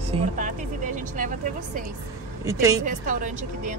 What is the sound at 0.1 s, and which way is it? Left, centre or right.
Speech, centre.